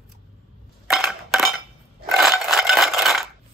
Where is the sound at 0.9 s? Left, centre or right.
Centre.